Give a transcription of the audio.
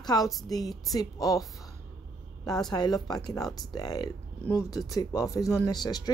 Out the tip off. That's how I love packing out. I move the tip off, it's not necessary.